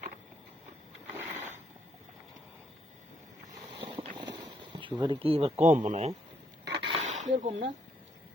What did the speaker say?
সুপারি কি এবার কম মনে হয়? এরকম না।